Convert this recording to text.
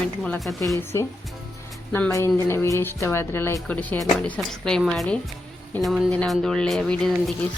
ಮೂಲಕ ತಿಳಿಸಿ. ನಮ್ಮ ಇಂದಿನ ವಿಡಿಯೋ ಇಷ್ಟವಾದರೆ ಲೈಕ್ ಕೊಡಿ, ಶೇರ್ ಮಾಡಿ, ಸಬ್ಸ್ಕ್ರೈಬ್ ಮಾಡಿ. ಇನ್ನು ಮುಂದಿನ ಒಂದು ಒಳ್ಳೆಯ ವಿಡಿಯೋದೊಂದಿಗೆ.